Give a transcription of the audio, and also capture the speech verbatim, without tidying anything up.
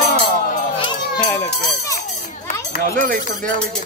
That look good. Now, Lily, from there we get.